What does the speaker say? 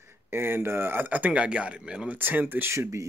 And I think I got it, man. On the 10th, it should be